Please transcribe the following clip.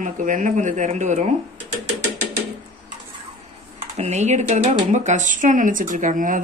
நமக்கு வெண்ணெய் கொஞ்சம் திரண்டு வரும். இப்போ நெய் எடுக்கிறதுலாம் ரொம்ப கஷ்டம்னு நினச்சிட்டு இருக்காங்க.